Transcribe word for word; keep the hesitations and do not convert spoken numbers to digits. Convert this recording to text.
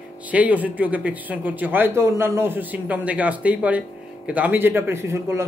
সেই ওষুধটি ওকে প্রেসক্রিপশন করছি। হয়তো অন্যান্য ওষুধ সিমটম দেখে আসতেই পারে, কিন্তু আমি যেটা প্রেসক্রিপশন করলাম।